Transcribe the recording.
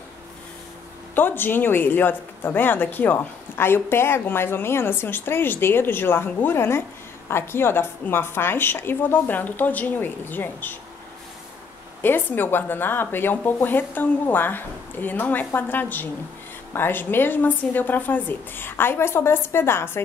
Todinho ele, ó, tá vendo aqui, ó? Aí eu pego mais ou menos, assim, uns 3 dedos de largura, né? Aqui, ó, dá uma faixa e vou dobrando todinho ele, gente. Esse meu guardanapo, ele é um pouco retangular, ele não é quadradinho, mas mesmo assim deu pra fazer. Aí vai sobrar esse pedaço. Aí